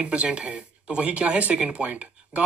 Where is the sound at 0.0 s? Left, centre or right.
Centre.